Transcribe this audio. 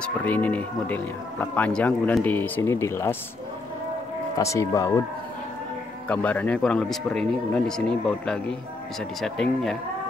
Seperti ini nih modelnya, plat panjang, kemudian di sini dilas, kasih baut. Gambarannya kurang lebih seperti ini. Kemudian di sini baut lagi, bisa disetting ya.